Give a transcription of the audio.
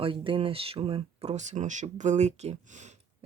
Єдине, що ми просимо, щоб великі.